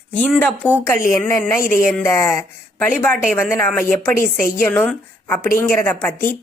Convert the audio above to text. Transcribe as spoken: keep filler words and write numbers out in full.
இந்த பூக்கள் என்னென்ன, இதை இந்த வழிபாட்டை வந்து நாம் எப்படி செய்யணும் அப்படிங்கிறத பற்றி.